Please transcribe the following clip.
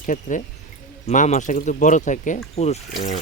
ক্ষেত্রে মা মাছটা কিন্তু বড় থাকে, পুরুষ।